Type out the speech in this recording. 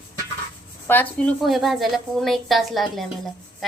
5 kilo पोहे भाजायला पूर्ण 1 तास लागलाय मला.